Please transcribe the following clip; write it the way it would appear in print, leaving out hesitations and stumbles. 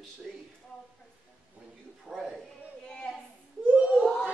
You see, when you pray, Yes.